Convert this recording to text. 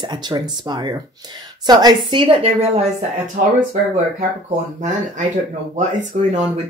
Transpire. So I see that they realize that a Taurus, Virgo, or Capricorn man, I don't know what is going on with.